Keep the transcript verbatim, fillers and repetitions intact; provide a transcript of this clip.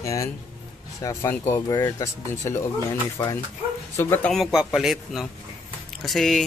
Yan. Sa fan cover, tas dun sa loob niyan may fan. So, ba't ako magpapalit, no? Kasi